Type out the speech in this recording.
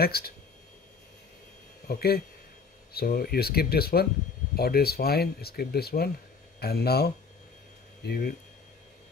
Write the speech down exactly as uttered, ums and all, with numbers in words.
Next. Okay, so you skip this one, audio is fine, skip this one, and now you